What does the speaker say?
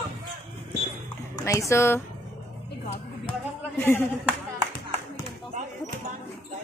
Nice, oh.